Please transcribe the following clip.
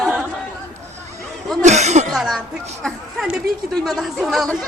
Onlar alıştılar artık. Sen de bir iki duymadan sonra alış.